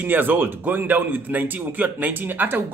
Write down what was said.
Years old, going down with 19, ukiwa 19 hata.